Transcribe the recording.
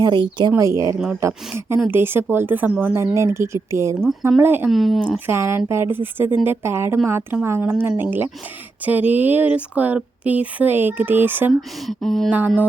അറിയിക്കാൻ വയ്യായിരുന്നു കേട്ടോ. ഞാൻ ഉദ്ദേശിച്ച പോലത്തെ സംഭവം തന്നെ എനിക്ക് കിട്ടിയായിരുന്നു. നമ്മൾ fan and pad സിസ്റ്റത്തിന്റെ പാഡ് മാത്രം വാങ്ങണം എന്നുണ്ടെങ്കിൽ ചെറിയൊരു സ്ക്വയർ പീസ് ഏകദേശം 400.